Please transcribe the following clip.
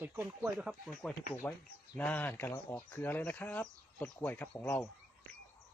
ต้นกล้วยด้วยครับต้นกล้วยที่ปลูกไว้น่านกำลังออกเครือเลยนะครับต้นกล้วยครับของเรา